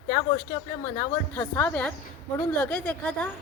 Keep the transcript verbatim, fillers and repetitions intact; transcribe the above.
त्या गोष्टी आपल्या मनावर ठसाव्यात म्हणून लगेच एखादा.